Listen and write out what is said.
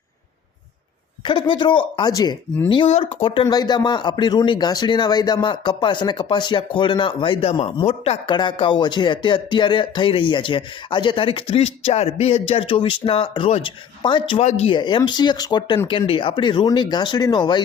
ખેડૂત મિત્રો, આજે New York cotton વાયદામાં, આપણી રૂની ગાંસડીના વાયદામાં, કપાસ અને કપાસિયા ખોળના વાયદામાં મોટા કડાકાઓ છે તે અત્યારે થઈ રહ્યા છે. આજે તારીખ 30/4/2024ના રોજ 5 વાગ્યે MCX cotton candy, આપણી રૂની ગાંસડીનો વાયદો.